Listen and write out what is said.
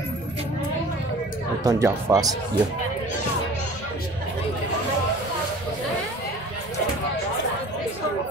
Um tanto de alface aqui, ó.